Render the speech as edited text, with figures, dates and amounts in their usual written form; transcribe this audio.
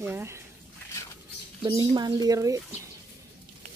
Ya, benih mandiri.